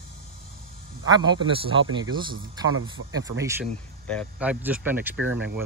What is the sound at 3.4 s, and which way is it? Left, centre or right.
Speech, centre.